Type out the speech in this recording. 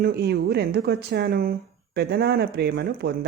ఈ ఊరెందుకొచ్చాను? పెదనాన్న ప్రేమను పొందాలని.